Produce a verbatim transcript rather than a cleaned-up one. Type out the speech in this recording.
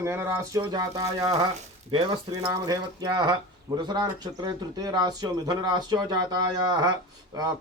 మీనరాశ్యో జాతాయాः దేవస్త్రీనామధేవత్యాः Mrigashira నక్షత్రే తృతీయరాశ్యో మిథునరాశ్యో జాతాయాः.